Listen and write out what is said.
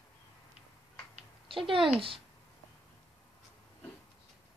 Chickens!